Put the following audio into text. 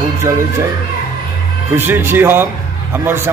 चलै छै। खुशी छी हम, हमर।